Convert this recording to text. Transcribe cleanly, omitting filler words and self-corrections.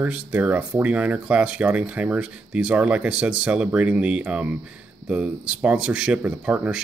They're 49er class yachting timers. These are, like I said, celebrating the sponsorship or the partnership.